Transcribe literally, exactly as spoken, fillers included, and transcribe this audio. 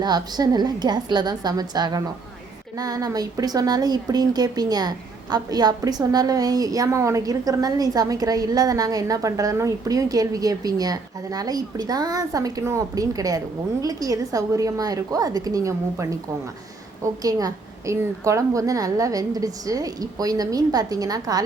Option எல்லாம் கேஸில் தான் சமைச்சாகணும். ஏன்னா நம்ம இப்படி சொன்னாலும் இப்படின்னு கேட்பீங்க, அப் அப்படி சொன்னாலும் ஏம்மா உனக்கு இருக்கிறனால நீ சமைக்கிற, இல்லாத நாங்கள் என்ன பண்ணுறதுன்னு இப்படியும் கேள்வி கேட்பீங்க. அதனால் இப்படி தான் சமைக்கணும் அப்படின்னு கிடையாது. உங்களுக்கு எது சௌகரியமாக இருக்கோ அதுக்கு நீங்கள் மூவ் பண்ணிக்கோங்க. ஓகேங்க, இன் குழம்பு வந்து நல்லா வெந்துடுச்சு. இப்போ இந்த மீன் பார்த்தீங்கன்னா காலை.